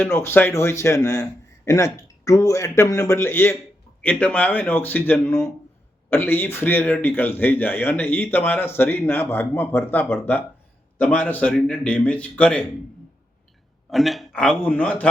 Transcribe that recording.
Oxide હોય છે ને, એના ટુ એટમને બદલે એક એટમ આવે ને ઓક્સિજનનું, એટલે એ ફ્રી રેડિકલ થઈ જાય અને એ તમારા શરીરના ભાગમાં ફરતા ફરતા તમારા શરીરને ડેમેજ કરે. અને આવું ન.